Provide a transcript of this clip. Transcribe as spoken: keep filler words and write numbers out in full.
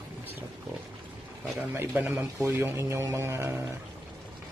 Masarap po. Para maiba naman po yung inyong mga.